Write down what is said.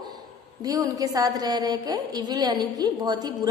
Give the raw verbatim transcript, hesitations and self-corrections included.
भी उनके साथ रह रह के इविल यानी कि बहुत ही बुरा।